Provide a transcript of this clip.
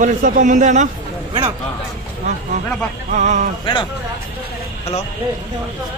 ಸ್ವಲ್ಪ ಮುಂದೆ ಅಣ್ಣ. Madam. ಹಾಂ ಹಾಂ. ಮೇಡಮ್. ಹಾಂ ಹಾಂ. Madam, hello.